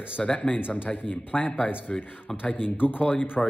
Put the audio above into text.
So that means I'm taking in plant-based food, I'm taking in good quality protein.